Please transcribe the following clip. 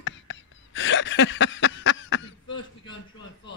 First we go and try and find.